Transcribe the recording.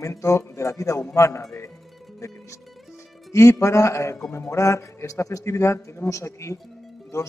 Momento de la vida humana de Cristo. Y para conmemorar esta festividad tenemos aquí dos